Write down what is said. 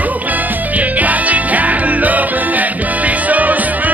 You got the kind of loving that can be so smooth.